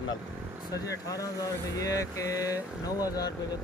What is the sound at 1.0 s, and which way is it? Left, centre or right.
Speech, left.